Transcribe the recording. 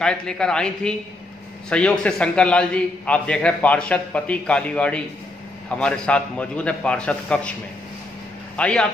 शिकायत लेकर आई थी। सहयोग से शंकर लाल जी, आप देख रहे हैं पार्षद पति कालीबाड़ी हमारे साथ मौजूद है पार्षद कक्ष में। आइए आप।